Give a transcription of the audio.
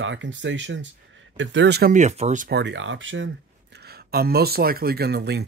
Docking stations, if there's going to be a first party option, I'm most likely going to lean